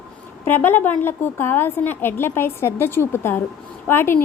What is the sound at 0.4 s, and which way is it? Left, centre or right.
A woman's voice, left.